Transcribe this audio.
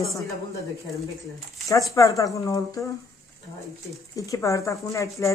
Tuzuyla bunu da dökerim, bekle. Kaç bardak un oldu? Daha iki. 2 bardak un ekledim.